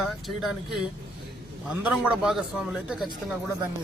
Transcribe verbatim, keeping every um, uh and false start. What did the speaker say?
చేయడానికి అందరం కూడా భాగస్వాములు అయితే ఖచ్చితంగా కూడా దాన్ని.